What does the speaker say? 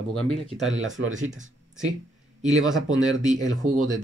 Bugambilia, quitarle las florecitas, ¿sí? Y le vas a poner el jugo de